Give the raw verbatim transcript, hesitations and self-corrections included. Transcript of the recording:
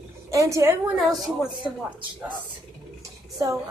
And to everyone else who wants to watch this. So.